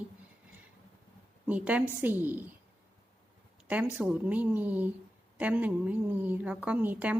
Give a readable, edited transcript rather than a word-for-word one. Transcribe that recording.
มีแต้ม4แต้ม0ไม่มี แต้ม1ไม่มี แล้วก็มีแต้ม